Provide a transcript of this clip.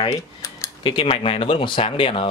Cái mạch này nó vẫn còn sáng đèn ở.